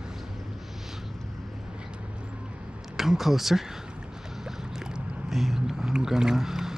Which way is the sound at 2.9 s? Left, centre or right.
Centre.